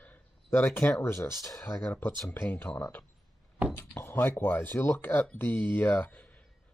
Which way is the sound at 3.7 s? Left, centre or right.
Left.